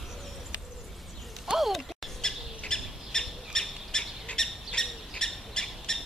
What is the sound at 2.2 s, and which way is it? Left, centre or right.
Bird, left.